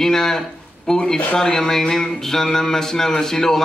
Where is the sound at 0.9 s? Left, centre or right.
Centre.